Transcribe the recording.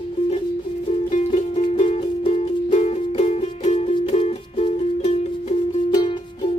(no speech)